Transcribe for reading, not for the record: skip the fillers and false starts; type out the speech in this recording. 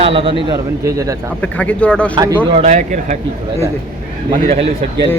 আলাদা নিতে পারবেন, যে যেটা চান। আপনি খাকি জোড়াটাও সুন্দর। খাকি জোড়াটা একের খাকি জোড়া। এই যে। মাটিটা খালি সেট গেল।